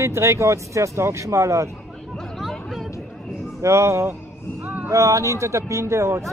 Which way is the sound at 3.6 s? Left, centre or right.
Right.